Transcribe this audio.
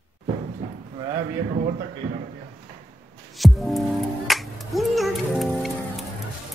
میں وی اک ہور دھکے چڑھ گیا۔